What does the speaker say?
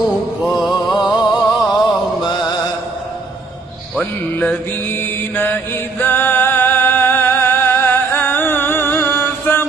مقاما. والذين إذا أنفقوا.